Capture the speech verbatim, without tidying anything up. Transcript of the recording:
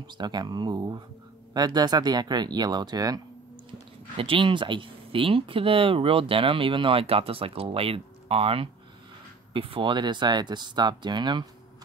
Still can't move. But it does have the accurate yellow to it. The jeans, I think the real denim, even though I got this like late on before they decided to stop doing them.